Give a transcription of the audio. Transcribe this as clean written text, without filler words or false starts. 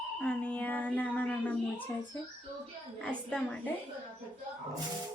અને આ નાના નાના મોજા છે આસ્તા માટે.